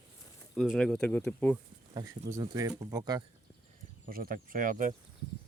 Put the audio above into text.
Różnego tego typu. Tak się prezentuje po bokach. Może tak przejadę.